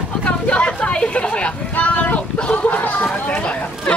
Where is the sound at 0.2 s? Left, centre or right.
Left.